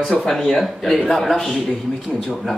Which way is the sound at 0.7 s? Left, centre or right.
Centre.